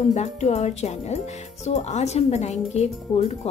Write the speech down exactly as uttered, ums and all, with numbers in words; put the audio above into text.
Back to our channel. So आज हम बनाएंगे कोल्ड।